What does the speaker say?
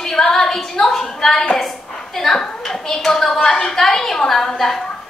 我が道の光ですってな。御言葉は光にもなるんだ。